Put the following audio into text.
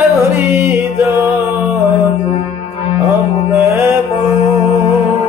હરિજન અમને મળો.